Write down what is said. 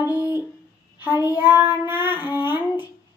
Haryana and.